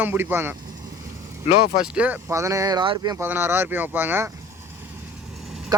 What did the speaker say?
பிடிப்பாங்க. Low first 17 RPM 16 RPM வைப்பாங்க.